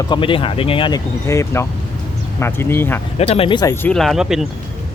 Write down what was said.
แล้วก็ไม่ได้หาได้ง่ายๆในกรุงเทพเนาะ มาที่นี่ค่ะ แล้วทำไมไม่ใส่ชื่อร้านว่าเป็น